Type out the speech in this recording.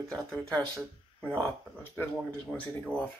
After the test, it went off, but this one just want to see it go off.